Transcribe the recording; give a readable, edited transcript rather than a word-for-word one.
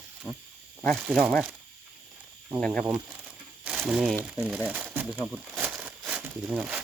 มาพี่น้องมา ทำกันครับผม มันนี่ เป็นก็ได้ดูข้างพุทธ พี่น้อง